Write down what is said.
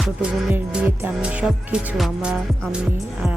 ছোটো বোনের বিয়েতে আমি সব কিছু আমি আর।